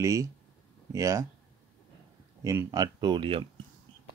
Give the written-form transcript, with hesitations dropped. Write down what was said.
அட்டோலியம்.